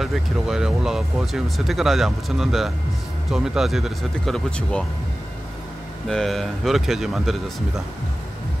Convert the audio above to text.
800km가 이래 올라갔고, 지금 스티커는 아직 안 붙였는데 좀 이따 저희들이 스티커를 붙이고, 네, 요렇게 지금 만들어졌습니다.